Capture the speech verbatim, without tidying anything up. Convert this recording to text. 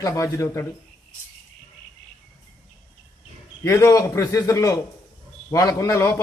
ఎట్లా బాధ్యుడవుతాడు? ఏదో ఒక ప్రొసీజర్లో వాళ్ళకున్న లోప.